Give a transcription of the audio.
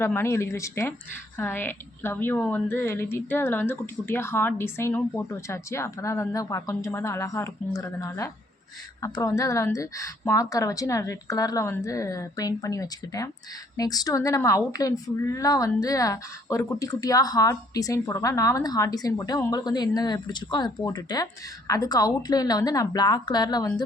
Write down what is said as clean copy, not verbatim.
மாதிரி எழுதி வச்சுட்டேன். லவ் you வந்து எழுதிட்டு அதில் வந்து குட்டி குட்டியாக ஹார்ட் டிசைனும் போட்டு வச்சாச்சு. அப்போ தான் அது வந்து கொஞ்சமாவது அழகாக இருக்குங்கிறதுனால. அப்புறம் வந்து அதில் வந்து மார்க்கரை வச்சு நான் ரெட் கலரில் வந்து பெயிண்ட் பண்ணி வச்சுக்கிட்டேன். நெக்ஸ்ட்டு வந்து நம்ம அவுட்லைன் ஃபுல்லாக வந்து ஒரு குட்டி குட்டியாக ஹார்ட் டிசைன் போட்டுக்கலாம். நான் வந்து ஹார்ட் டிசைன் போட்டேன். உங்களுக்கு வந்து என்ன பிடிச்சிருக்கோ அதை போட்டுட்டு அதுக்கு அவுட்லைனில் வந்து நான் பிளாக் கலரில் வந்து.